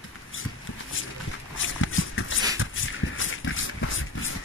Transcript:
(no speech)